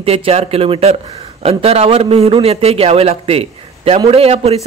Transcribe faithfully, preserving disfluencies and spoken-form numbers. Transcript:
ते चार किलोमीटर अंतरावर मेहरुण येथे यावे लागते. त्यामुळे या परिसरात.